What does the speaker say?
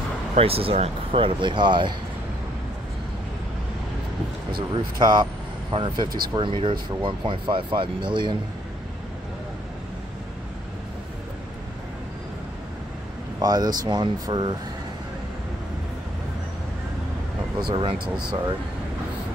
Prices are incredibly high. There's a rooftop, 150 square meters for 1.55 million. Buy this one for, oh, those are rentals, sorry.